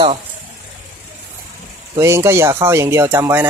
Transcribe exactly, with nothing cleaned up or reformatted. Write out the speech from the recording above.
ตัวเองก็อย่าเข้าอย่างเดียวจำไว้นะ